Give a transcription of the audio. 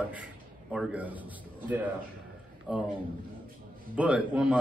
Our guys' stuff. Yeah. But one of my